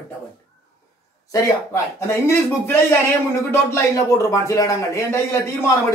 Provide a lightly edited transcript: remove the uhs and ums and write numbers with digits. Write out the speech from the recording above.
வேண்டும். சரியா? ரைட். அந்த இங்கிலீஷ் புக்ல இதை முன்னுக்கு டொட் லைன்ல போட்டிருப்பான் சில இடங்கள். ஏன்டா இதுல தீர்மானம்.